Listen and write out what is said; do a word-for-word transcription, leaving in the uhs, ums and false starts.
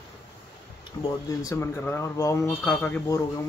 बहुत दिन से मन कर रहा है और वाव मोमोज खा खा के बोर हो गया हूँ।